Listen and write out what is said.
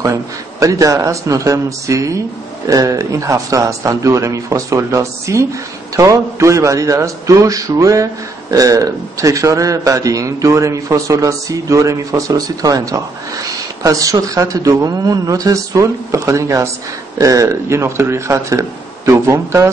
کنیم، ولی در اصل نوت‌های موسیقی این هفتا هستن: دو ره می فا سل لا سی تا دوی بعدی، در اصل دو شروع تکرار بعدی، این دو ره می فا سل لا سی، دو ره می فا سل لا سی تا انتها. پس شد خط دوممون نوت سل، به خاطر اینکه از یه نقطه روی خط دوم در.